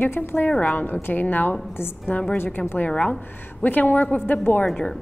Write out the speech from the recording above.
You can play around, okay? Now these numbers you can play around. We can work with the border.